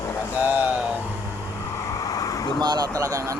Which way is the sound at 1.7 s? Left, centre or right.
Left.